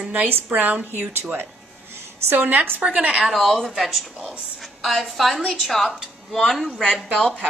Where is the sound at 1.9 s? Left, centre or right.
Right.